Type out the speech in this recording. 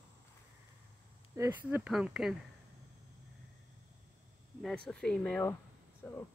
This is a pumpkin. And that's a female, so.